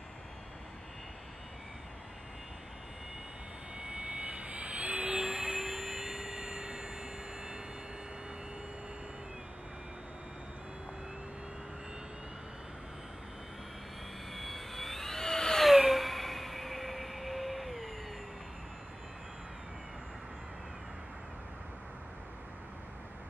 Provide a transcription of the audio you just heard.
(no speech)